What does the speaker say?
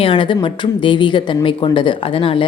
மற்றும் தெய்வீக தன்மை கொண்டது. அதனால்.